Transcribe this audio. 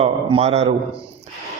మారారు.